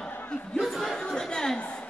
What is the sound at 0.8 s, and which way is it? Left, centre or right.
Speech, centre.